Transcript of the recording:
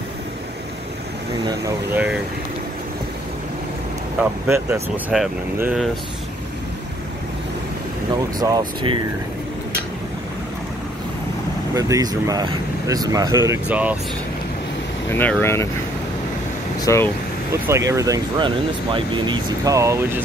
Ain't nothing over there. I bet that's what's happening. This, no exhaust here. But this is my hood exhaust, and they're running. So looks like everything's running. This might be an easy call. We just